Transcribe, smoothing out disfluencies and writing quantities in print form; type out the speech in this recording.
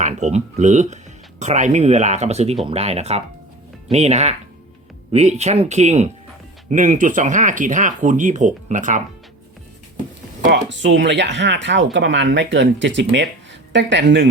านผม หรือใครไม่มีเวลาก็มาซื้อที่ผมได้นะครับ นี่นะฮะ Vision King 1.25-5 คูณ26 นะครับ ก็ซูมระยะ 5 เท่าก็ประมาณไม่เกิน 70 เมตร ตั้งแต่